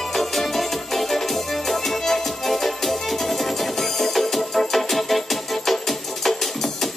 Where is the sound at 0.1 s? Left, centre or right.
Centre.